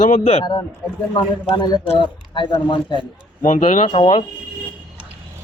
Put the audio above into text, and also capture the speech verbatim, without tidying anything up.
মধ্যে কারণ একজন মানুষ বানাইলে তো খাইবার মন চায় না। মন চায় না খাওয়ার।